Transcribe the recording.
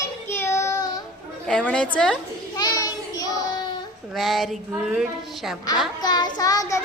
Thank you. काय म्हणायचं? Thank you. Very good, शाबास. आपका स्वागत.